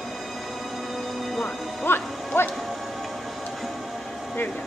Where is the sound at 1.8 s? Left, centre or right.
Left.